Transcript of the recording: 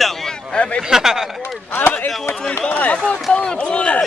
That one. I have 8.5 board. I have an 8.25.